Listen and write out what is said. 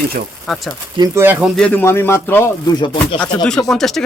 300। আচ্ছা, কিন্তু এখন দিয়ে দিব আমি মাত্র 250 আচ্ছা, 250 টাকা।